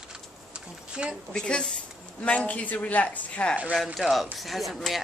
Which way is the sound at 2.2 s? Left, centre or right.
Left.